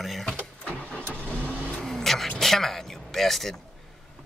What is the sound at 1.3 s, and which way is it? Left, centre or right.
Car, left.